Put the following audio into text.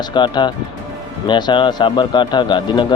Banaskantha, Mehsana, Sabarkantha, Gandhinagar.